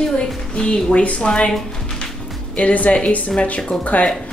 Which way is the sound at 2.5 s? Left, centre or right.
Left.